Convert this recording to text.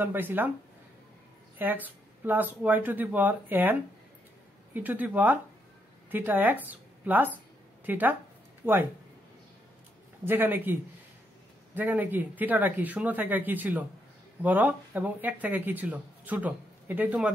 পাইছিলাম x plus y to the power n e to the power theta x plus theta y, যেখানে কি থিটাটা কি শূন্য থেকে কি ছিল বড় এবং এক থেকে কি ছিল ছোট। এটাই তোমাদের।